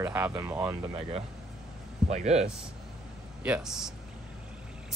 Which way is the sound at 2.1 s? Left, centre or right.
Right.